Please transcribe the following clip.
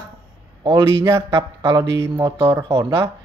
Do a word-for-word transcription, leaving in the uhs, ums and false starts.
Olinya kalau di motor Honda.